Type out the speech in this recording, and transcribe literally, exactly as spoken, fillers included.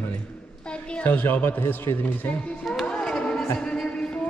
Honey. Tells you all about the history of the museum. Hi, have you visited here before?